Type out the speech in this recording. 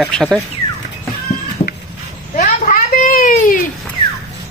একসাথে। ভাবি।